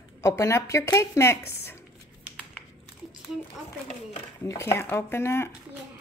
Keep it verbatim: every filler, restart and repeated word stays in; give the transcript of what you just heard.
Open up your cake mix. I can't open it. You can't open it? Yeah.